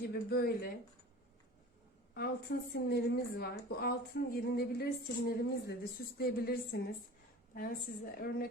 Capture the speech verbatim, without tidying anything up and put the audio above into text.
Gibi böyle altın simlerimiz var. Bu altın gelinebilir simlerimizle de süsleyebilirsiniz. Ben size örnek